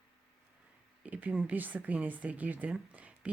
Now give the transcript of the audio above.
İpimi bir sık iğnesiyle girdim.